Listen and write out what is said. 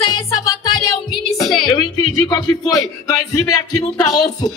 Essa batalha é o ministério. Eu entendi qual que foi, nós rima aqui não tá osso.